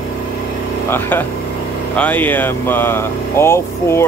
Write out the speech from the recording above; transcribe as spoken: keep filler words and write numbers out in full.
I am uh, all for.